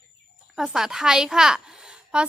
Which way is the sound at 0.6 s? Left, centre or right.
Centre.